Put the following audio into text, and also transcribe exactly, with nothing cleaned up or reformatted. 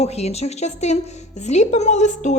Інших частин зліпимо листочки.